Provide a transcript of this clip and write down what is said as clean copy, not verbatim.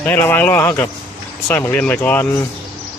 ในระหว่างรอเฮากับซอยหมักเรียนไว้ก่อน